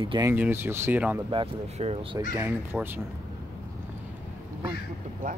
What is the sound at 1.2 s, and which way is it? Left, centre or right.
Speech, right.